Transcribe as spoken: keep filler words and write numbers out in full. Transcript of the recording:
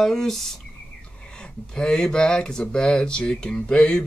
Payback is a bad chicken, baby.